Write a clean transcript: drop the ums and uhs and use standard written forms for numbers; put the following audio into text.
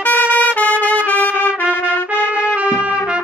(no speech)